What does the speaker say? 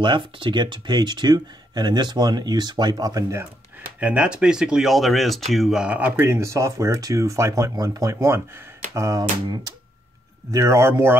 Left to get to page 2, and in this one you swipe up and down. And that's basically all there is to upgrading the software to 5.1.1. There are more